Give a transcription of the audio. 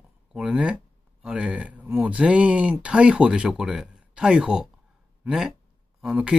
これね、あれ、もう全員逮捕でしょ、これ。逮捕。ね。警